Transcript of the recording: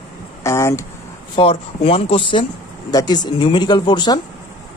And for one question, that is numerical portion.